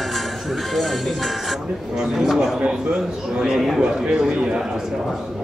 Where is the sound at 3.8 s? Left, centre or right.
Right.